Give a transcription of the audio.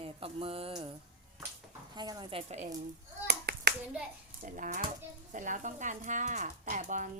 ตบมือ ให้กำลังใจตัวเอง เกินด้วย เสร็จแล้ว เสร็จแล้วต้องการท่าแต่บอล